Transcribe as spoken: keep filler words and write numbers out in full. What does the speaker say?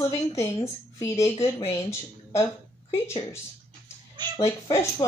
Living things feed a good range of creatures, like freshwater.